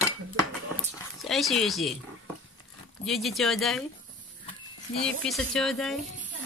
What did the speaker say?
おいしいおいしい。ジジちょうだい。ジジピザちょうだい。